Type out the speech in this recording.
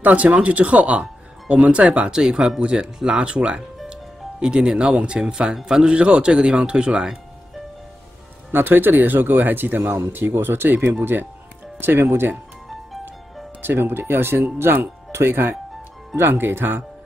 到前方去之后啊，我们再把这一块部件拉出来一点点，然后往前翻，翻出去之后，这个地方推出来。那推这里的时候，各位还记得吗？我们提过说这一片部件、这片部件、这片部件要先让推开，让给它。